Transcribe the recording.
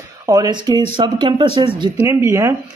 और इसके सब कैंपसेस जितने भी हैं।